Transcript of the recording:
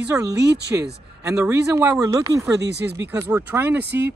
These are leeches. And the reason why we're looking for these is because we're trying to see